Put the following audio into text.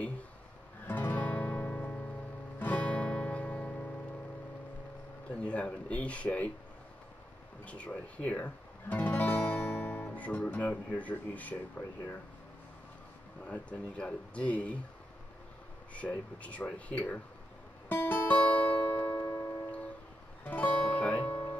Then you have an E shape, which is right here. There's your root note, and here's your E shape right here. All right, then you got a D shape, which is right here. Okay.